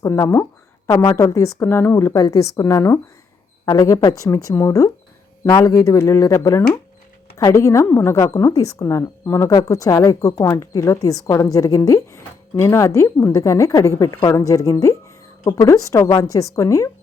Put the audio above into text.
కుందాము. టమాటాలు తీసుకున్నాను, ఉల్లిపాయలు తీసుకున్నాను, అలాగే పచ్చిమిర్చి 3, 4-5 వెల్లుల్లి రెబ్బలను, కడిగిన మునగాకును తీసుకున్నాను. మునగాకు చాలా ఎక్కువ క్వాంటిటీలో తీసుకోవడం జరిగింది. నేను అది ముందుగానే కడిగి పెట్టుకోవడం జరిగింది. ఇప్పుడు స్టవ్ ఆన్ చేసుకొని